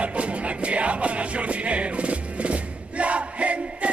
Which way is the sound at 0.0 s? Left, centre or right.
Right.